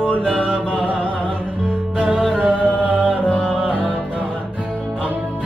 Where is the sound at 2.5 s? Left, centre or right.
Right.